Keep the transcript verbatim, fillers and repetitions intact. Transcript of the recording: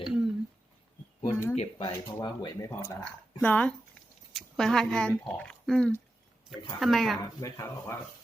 อืม พวกนี้เก็บไปเพราะว่าหวยไม่พอตลาด เหรอหวยขาดแคลน ไม่พอ อืม ไปถาม ทำไมอะ แม่ค้าบอกว่า